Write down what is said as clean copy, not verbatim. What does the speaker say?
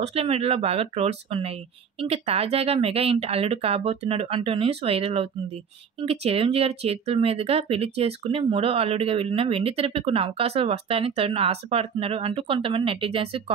Social మీడియాలో బాగా trolls ఉన్నాయి. ఇంకా తాజాగా మెగా ఇంటి అల్లుడు కాబోతున్నాడు అంటూ న్యూస్ వైరల్ అవుతుంది. ఇంకా చిరంజీవి గారి చేతుల మీదుగా పెళ్లి చేసుకుని మూడో అల్లుడిగా వెళ్ళిన వెండి తెరపై కొన్ని అవకాశాలు వస్తాయని తరుణ్ ఆశపడుతున్నారు అంటూ కొంతమంది నెటిజన్స్.